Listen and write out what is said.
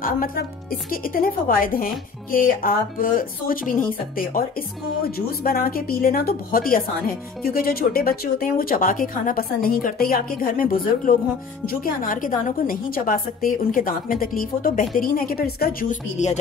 मतलब इसके इतने फ़वाइद हैं कि आप सोच भी नहीं सकते। और इसको जूस बना के पी लेना तो बहुत ही आसान है, क्योंकि जो छोटे बच्चे होते हैं वो चबा के खाना पसंद नहीं करते, या आपके घर में बुजुर्ग लोग हों जो कि अनार के दानों को नहीं चबा सकते, उनके दांत में तकलीफ हो, तो बेहतरीन है कि फिर इसका जूस पी लिया जाए।